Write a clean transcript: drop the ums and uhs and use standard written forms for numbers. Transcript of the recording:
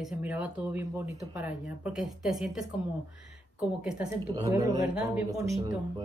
Se miraba todo bien bonito para allá, porque te sientes como que estás en tu pueblo, ¿verdad? Bien bonito.